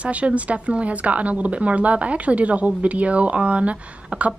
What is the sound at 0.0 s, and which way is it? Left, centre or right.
Speech, right.